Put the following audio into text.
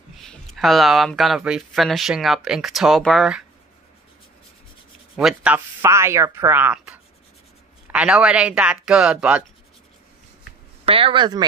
Hello, I'm gonna be finishing up Inktober with the fire prompt. I know it ain't that good, but bear with me.